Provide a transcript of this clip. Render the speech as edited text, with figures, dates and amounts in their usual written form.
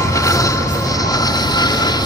(no speech)